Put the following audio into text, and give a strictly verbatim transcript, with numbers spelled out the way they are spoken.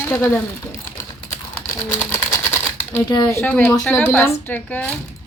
টাকা দাম এটা। এটা একটু সব এক টাকা মশলা দিলাম। পাঁচ টাকা।